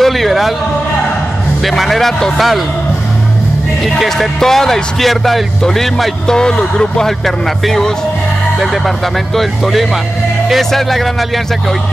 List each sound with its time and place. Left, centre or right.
0.0 s speech: centre
1.6 s speech: centre
3.8 s speech: centre
6.3 s speech: centre